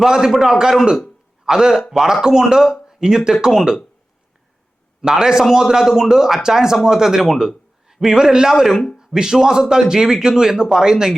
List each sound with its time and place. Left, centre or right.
0.0 s a man's voice: centre
5.0 s a man's voice: centre